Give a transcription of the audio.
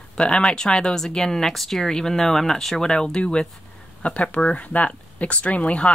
But I might try those again next year, even though I'm not sure what I will do with a pepper that extremely hot.